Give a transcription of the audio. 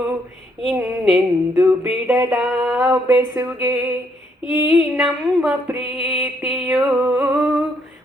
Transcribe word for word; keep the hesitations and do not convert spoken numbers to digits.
ಇನ್ನೆಂದು ಬಿಡದ ಬೆಸುಗೆ ಈ ನಮ್ಮ ಪ್ರೀತಿಯು.